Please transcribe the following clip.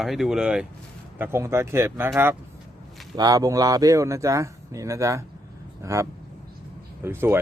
ให้ดูเลยตะคงตะเข็บนะครับ ลาบงลาเบลนะจ๊ะนี่นะจ๊ะ นะครับ สวย